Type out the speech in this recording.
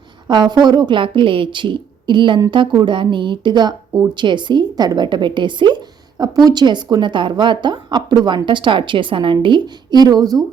4 o'clock లేచి ఇల్లంతా కూడా నీట్గా ఊడ్చేసి తడిబట్ట పెట్టేసి పూజ చేసుకున్న తర్వాత అప్పుడు వంట స్టార్ట్ చేశానండి. ఈరోజు.